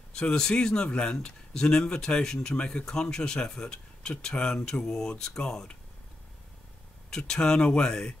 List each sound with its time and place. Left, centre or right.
0.1 s speech: centre
7.1 s speech: centre